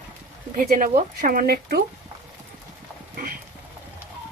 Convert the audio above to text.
ভেজে নেব সামান্য একটু।